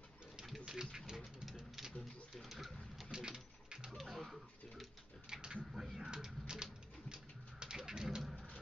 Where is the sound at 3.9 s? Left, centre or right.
Centre.